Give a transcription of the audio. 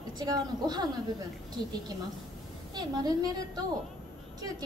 内側のご飯の部分聞いていきます。で、丸めるとキュウキ